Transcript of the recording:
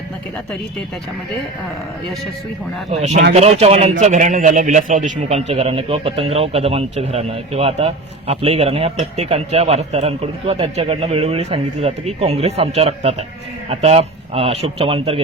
केला तरी ते त्याच्यामध्ये यशस्वी होणार नाही. शंकरराव चव्हाणांचं घराणं झालं, विलासराव देशमुखांचं घराणं किंवा पतंगराव कदमांचं घराणं किंवा आता आपलंही घराणं, या प्रत्येकांच्या वारसदारांकडून किंवा त्यांच्याकडनं वेळोवेळी सांगितलं जातं की काँग्रेस आमच्या रक्तात आहे. आता अशोक चव्हाण तर.